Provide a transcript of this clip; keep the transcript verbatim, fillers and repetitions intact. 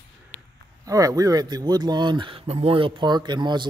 All right, we are at the Woodlawn Memorial Park and Mausoleum.